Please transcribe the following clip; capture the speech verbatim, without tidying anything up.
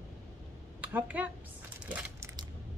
Hubcaps? Yeah.